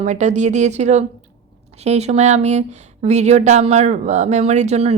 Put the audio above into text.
এটা দিয়ে দিয়েছিল। সেই সময় আমি ভিডিওটা আমার মেমোরির জন্য।